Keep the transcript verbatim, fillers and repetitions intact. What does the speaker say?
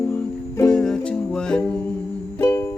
เมื่อถึงวัน